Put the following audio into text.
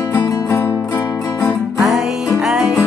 Ay, ay.